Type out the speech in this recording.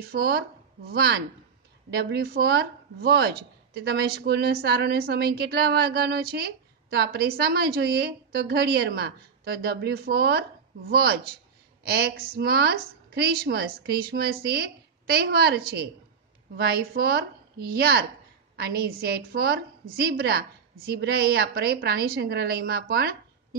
For van, W for watch. તો તમે સ્કૂલનો શાળાનો સમય કેટલા વાગ્યાનો છે? તો આપણે શામાં જોઈએ? તો ઘડિયાળમાં. તો W for watch. Xmas, Christmas. Christmas એ તહેવાર છે. Y four yak અને Z four zebra. Zebra એ આપણે પ્રાણી સંગ્રહાલયમાં પણ.